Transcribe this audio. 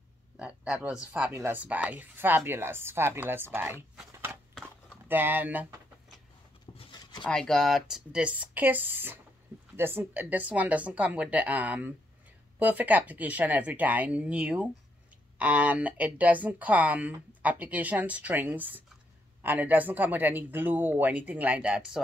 That was fabulous buy. Fabulous, fabulous buy. Then I got this Kiss. This one doesn't come with the perfect application every time, new. And it doesn't come application strings, and it doesn't come with any glue or anything like that. So